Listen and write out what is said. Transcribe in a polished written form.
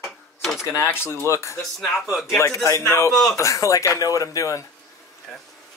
So it's going to actually look The snapper. Get to the snapper. Like I know what I'm doing. Okay.